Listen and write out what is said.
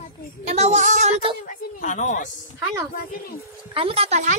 Yang bawa om tu. Hanos. Hanos. Kami kapal Hanos.